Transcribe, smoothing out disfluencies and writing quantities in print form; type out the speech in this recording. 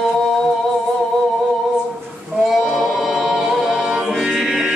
Аминь.